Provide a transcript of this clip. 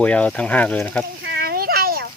ยเอาทั้งหากเลยนะครับ หาไม่ได้เหรอ